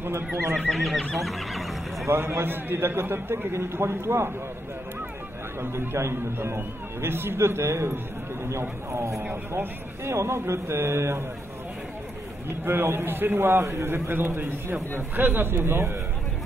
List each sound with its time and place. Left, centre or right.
0.3 s a man's voice: right
0.7 s neigh: centre
2.1 s a man's voice: right
5.6 s a man's voice: right
12.4 s a man's voice: right